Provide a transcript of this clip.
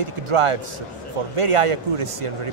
Drives for very high accuracy and